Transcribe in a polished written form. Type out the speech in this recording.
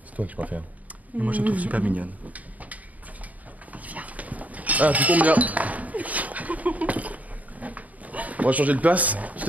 C'est toi que je préfère. Et moi, je te trouve super mignonne. Ah, tu tombes bien. On va changer de place.